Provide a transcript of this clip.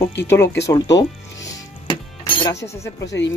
Poquito lo que soltó. Gracias a ese procedimiento.